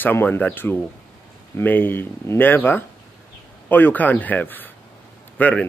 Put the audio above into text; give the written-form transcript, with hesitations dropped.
Someone that you may never or you can't have. Very.